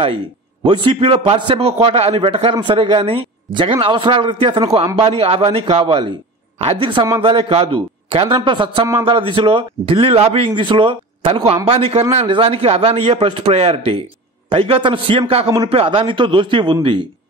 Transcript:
వైసీపీలో పారిశ్రామిక కోట అని వెటకారం సరేగాని జగన్ అవసరాల రీత్యా తనకు అంబానీ, అదానీ కావాలి. ఆర్థిక సంబంధాలే కాదు, కేంద్రంతో సత్సంబంధాల దిశలో, ఢిల్లీ లాబీయింగ్ దిశలో తనకు అంబానీ కన్నా నిజానికి అదానీయే ఫస్ట్ ప్రయారిటీ. పైగా తను సీఎం కాక మునిపే అదానీతో దోస్తీ ఉంది.